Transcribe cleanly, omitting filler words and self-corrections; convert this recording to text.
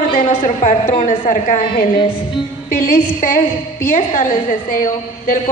De nuestros patrones arcángeles. Feliz fiesta les deseo del.